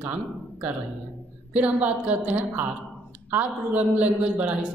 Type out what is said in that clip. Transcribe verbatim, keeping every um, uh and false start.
काम कर रही हैं। फिर हम बात करते हैं are. Are programming language बड़ा ही।